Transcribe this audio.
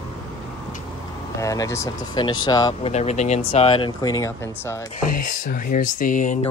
And I just have to finish up with everything inside and cleaning up inside. Okay, so here's the indoor